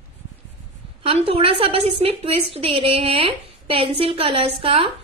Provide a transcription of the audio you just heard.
हम थोड़ा सा बस इसमें ट्विस्ट दे रहे हैं पेंसिल कलर्स का।